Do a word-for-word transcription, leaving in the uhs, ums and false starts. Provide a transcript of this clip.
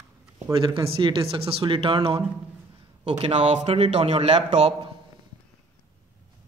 Over here you can see it is successfully turned on. Okay, now after it on your laptop.